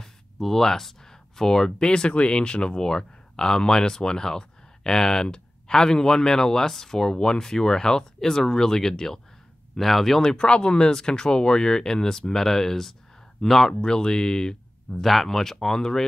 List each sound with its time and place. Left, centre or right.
0.0 s speech: centre
10.3 s speech: left
15.0 s speech: centre